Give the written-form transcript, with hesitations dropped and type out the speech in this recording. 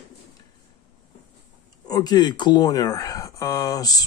Okay, cloner.